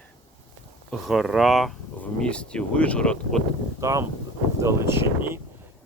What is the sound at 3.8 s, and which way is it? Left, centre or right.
Speech, right.